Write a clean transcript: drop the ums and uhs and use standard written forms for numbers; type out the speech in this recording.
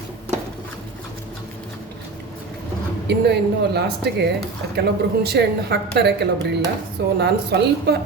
ಇನ್ನು ಲಾಸ್ಟಿಗೆ ಕೆಲವೊಬ್ರು ಹುಣಸೆ ಹಣ್ಣು ಹಾಕ್ತಾರೆ, ಕೆಲವೊಬ್ರು ಇಲ್ಲ. ಸೊ ನಾನು ಸ್ವಲ್ಪ.